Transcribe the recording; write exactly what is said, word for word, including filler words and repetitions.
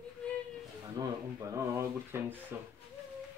Aha none umva, noneho gutya ni so.